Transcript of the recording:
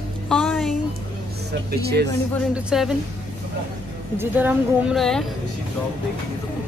Hi. 24x7 जिधर हम घूम रहे हैं।